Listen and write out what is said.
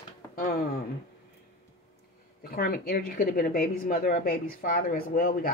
The karmic energy could have been a baby's mother or a baby's father as well. We got